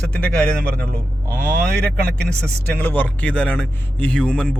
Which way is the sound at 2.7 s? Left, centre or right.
Left.